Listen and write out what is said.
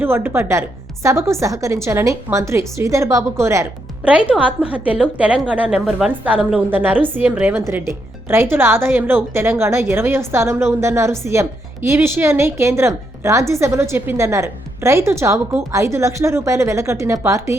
అడ్డుపడ్డారు. సభకు సహకరించాలని మంత్రి శ్రీధర్ బాబు కోరారు. రైతు ఆత్మహత్యల్లో తెలంగాణ నెంబర్ 1 స్థానంలో ఉందన్నారు సీఎం రేవంత్ రెడ్డి. రైతుల ఆదాయంలో తెలంగాణ 20వ స్థానంలో ఉందన్నారు సీఎం. ఈ విషయాన్ని కేంద్రం రాజ్యసభలో చెప్పిందన్నారు. రైతు చావుకు 5 లక్షల రూపాయలు వెలకట్టిన పార్టీ.